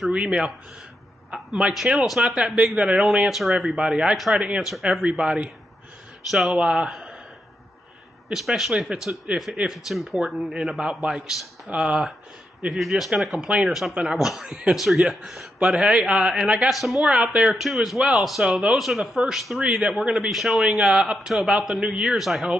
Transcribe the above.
through email. My channel's not that big that I don't answer everybody. I try to answer everybody. So, especially if it's important and about bikes. If you're just going to complain or something, I won't answer you. But hey, and I got some more out there too as well. So those are the first three that we're going to be showing up to about the New Year's, I hope.